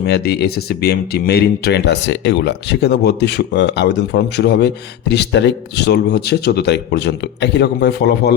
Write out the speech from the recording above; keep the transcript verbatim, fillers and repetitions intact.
মেয়াদি, SSC BMT, marine trend আছে এগুলা। সেখানে ভর্তি আবেদন ফর্ম শুরু হবে ত্রিশ তারিখ, চলবে হচ্ছে চোদ্দো তারিখ পর্যন্ত। একই রকমভাবে ফলাফল।